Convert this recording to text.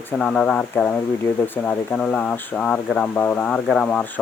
দেখছেন আনারা আঁর কেরামের ভিডিও দেখছেন। আর এখানে হলো আঁর গ্রাম বা আঁর গ্রাম আঁর।